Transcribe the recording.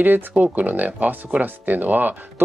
ミレーツ航空のね、ファーストクラスっていうのは、ど